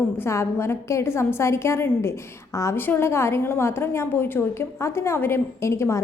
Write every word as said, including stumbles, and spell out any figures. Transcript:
സാബുമാനൊക്കെ ആയിട്ട് സംസാരിക്കാറുണ്ട്. ആവശ്യമുള്ള കാര്യങ്ങൾ മാത്രം ഞാൻ പോയി ചോദിക്കും. അതിനവർ എനിക്ക് മറുപടി.